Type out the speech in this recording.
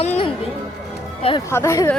없는데. 바다에서.